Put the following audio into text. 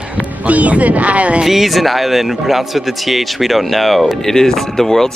Thesen Island. Thesen Island, pronounced with the TH, we don't know. It is the world's